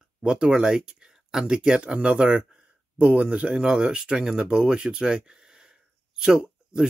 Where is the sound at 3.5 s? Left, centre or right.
Centre.